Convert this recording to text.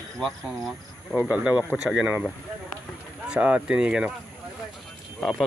Wak songa. O, galda wakko cha·gen angaba. Cha·ate nigenok. A·pal.